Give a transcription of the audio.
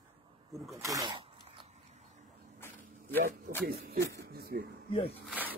Put the container. Yes, okay, face this way. Yes.